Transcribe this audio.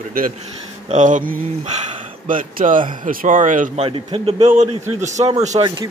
It did. But as far as my dependability through the summer, so I can keep